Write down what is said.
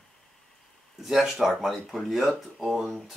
Sehr stark manipuliert und